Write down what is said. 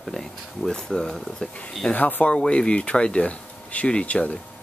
Happening with the thing. Yeah. And how far away have you tried to shoot each other?